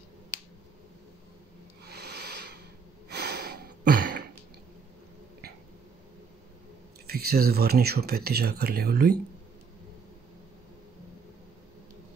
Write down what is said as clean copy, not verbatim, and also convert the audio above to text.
Fixez varnișul pe tija cârliului.